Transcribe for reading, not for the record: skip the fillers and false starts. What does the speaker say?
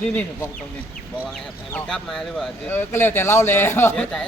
นี่บอกตรงนี้ บอกว่าไงครับให้มันกลับมาหรือเปล่า เออก็แล้วแต่เราแล้ว เสียใจ